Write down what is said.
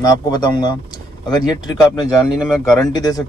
मैं आपको बताऊंगा। अगर ये ट्रिक आपने जान ली ना, मैं गारंटी दे सकता।